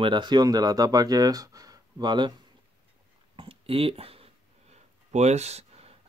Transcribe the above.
Numeración de la tapa que es, ¿vale? Y pues.